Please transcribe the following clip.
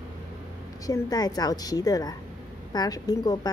现代早期的啦，民国。